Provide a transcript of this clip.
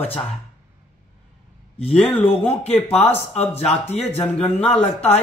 बचा है। ये लोगों के पास अब जातीय जनगणना लगता है।